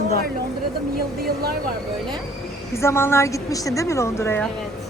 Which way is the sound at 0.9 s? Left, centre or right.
Right.